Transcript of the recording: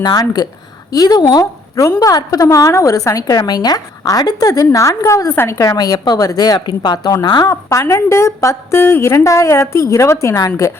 இதுவும் ரொம்ப அற்புதமான ஒரு சனிக்கிழமைங்க. அடுத்தது நான்காவது சனிக்கிழமை எப்போ வருது அப்படின்னு பார்த்தோம்னா 12/10/2024.